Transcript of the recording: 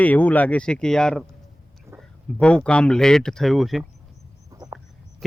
એવું લાગે છે કે યાર, બહુ કામ લેટ થયું છે.